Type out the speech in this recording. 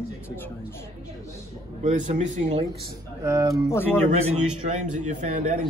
To change. Well, there's some missing links in your revenue streams that you found out in